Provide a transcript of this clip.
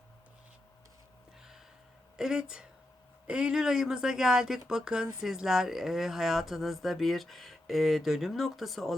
Evet, Eylül ayımıza geldik. Bakın sizler hayatınızda bir dönüm noktası.